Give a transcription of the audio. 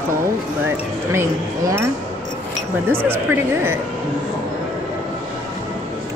Cold, but I mean warm. But this is pretty good.